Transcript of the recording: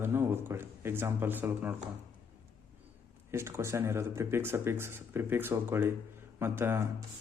ಅದನ್ನು ಓದ್ಕೊಳ್ಳಿ. ಎಕ್ಸಾಂಪಲ್ ಸ್ವಲ್ಪ ನೋಡ್ಕೊಂಡು. ಎಷ್ಟು ಕ್ವಶನ್ ಇರೋದು? Prefix, suffix, prefix ಓದ್ಕೊಳ್ಳಿ ಮತ್ತು.